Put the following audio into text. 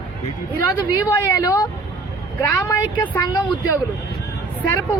ఈరోజు వివోఏలు గ్రామైక్య సంఘం ఉద్యోగులు సెరపు.